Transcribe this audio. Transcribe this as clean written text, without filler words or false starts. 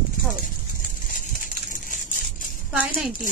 हा बघा, 590.